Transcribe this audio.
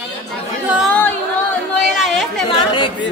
No, no era este, va.